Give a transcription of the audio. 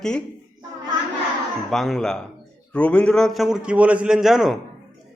কি? বাংলা। রবীন্দ্রনাথ ঠাকুর কি বলেছিলেন জানো?